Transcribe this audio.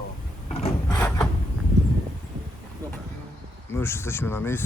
My już jesteśmy na miejscu.